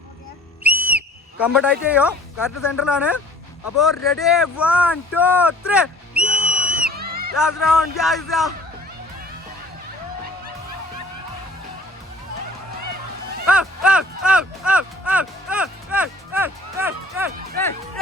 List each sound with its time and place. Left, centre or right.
0.6 s whistle: centre
2.7 s speech: centre
6.6 s music: right
7.3 s speech: centre
13.5 s a sound: centre